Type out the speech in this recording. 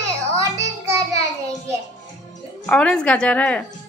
Orange गाजर है। Orange गाजर है।